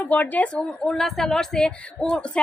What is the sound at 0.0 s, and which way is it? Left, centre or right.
A woman's voice, left.